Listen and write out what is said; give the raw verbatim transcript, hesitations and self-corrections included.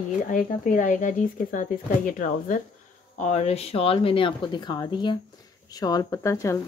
ये आएगा। फिर आएगा जी इसके साथ इसका ये ट्राउज़र और शॉल मैंने आपको दिखा दी है। शॉल पता चल।